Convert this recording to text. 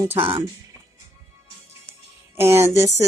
Time. And this